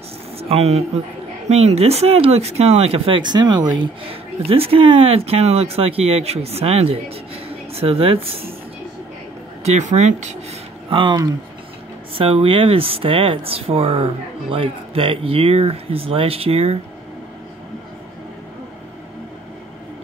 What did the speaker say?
I mean, this side looks kind of like a facsimile, but this guy kind of looks like he actually signed it. So that's different. So we have his stats for like that year, his last year.